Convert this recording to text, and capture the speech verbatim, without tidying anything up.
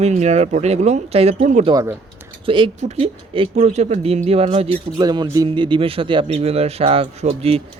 Mineral, protein এগুলো চাহিদা পূরণ করতে পারবে। So egg food কি? এগ ফুড হচ্ছে আপনার ডিম দিয়ে বানানো হয় যে ফুডগুলো, যেমন ডিম দিয়ে, ডিমের সাথে আপনি বিভিন্ন ধরনের শাক সবজি।